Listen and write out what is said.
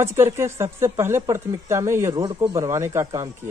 करके सबसे पहले प्राथमिकता में ये रोड को बनवाने का काम किए।